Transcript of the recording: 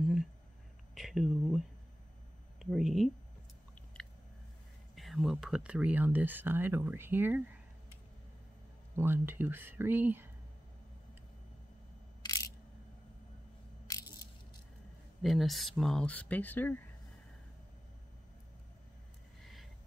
1, 2, 3. And we'll put 3 on this side over here. 1, 2, 3. Then a small spacer.